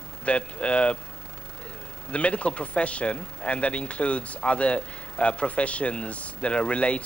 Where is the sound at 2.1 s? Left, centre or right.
Left.